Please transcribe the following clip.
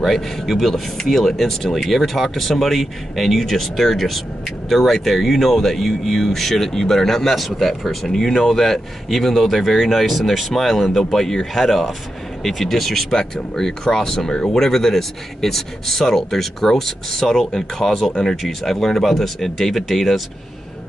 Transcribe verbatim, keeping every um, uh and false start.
Right? You'll be able to feel it instantly. You ever talk to somebody and you just, they're just, they're right there. You know that you, you should, you better not mess with that person. You know that even though they're very nice and they're smiling, they'll bite your head off if you disrespect them or you cross them or whatever that is. It's subtle. There's gross, subtle, and causal energies. I've learned about this in David Data's